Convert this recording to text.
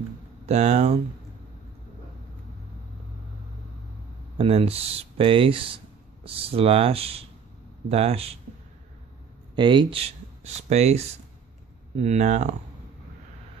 Down and then space slash dash H space now.